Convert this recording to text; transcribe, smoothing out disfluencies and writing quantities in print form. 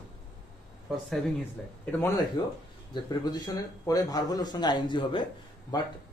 For saving his life. এটা মনে রাখিও যে প্রিপোজিশনের পরে ভার্ব হলে ওর সঙ্গে আইএনজি হবে, বাট।